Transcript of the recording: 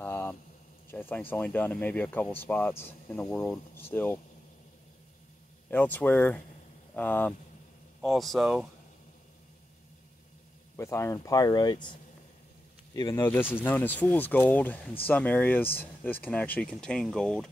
Which I think is only done in maybe a couple spots in the world still. Elsewhere, also with iron pyrites, even though this is known as fool's gold, in some areas this can actually contain gold.